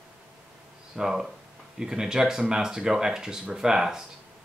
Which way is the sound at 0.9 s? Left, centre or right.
Centre.